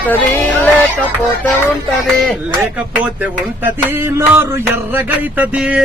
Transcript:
లేకపోతే ఉంటది. లేకపోతే ఉంటది, నోరు ఎర్రగైతది.